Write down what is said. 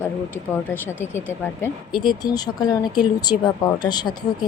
বা রুটি পরোটার সাথে খেতে পারবেন। ঈদের দিন সকালে অনেকে লুচি বা পরোটার সাথেও।